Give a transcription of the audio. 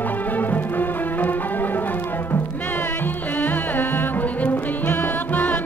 ما إلا.